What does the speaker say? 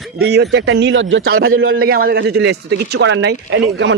এই হচ্ছে একটা নীলজ্জ চাল ভাজা লোয়ার লেগে আমাদের কাছে চলে এসেছে, তো কিচ্ছু করার নাই। এই কেমন।